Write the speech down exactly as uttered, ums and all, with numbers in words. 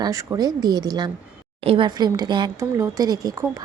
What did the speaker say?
Crush করে দিয়ে দিলাম। এবার ফ্লেমটাকে একদম লোতে রেখে খুব।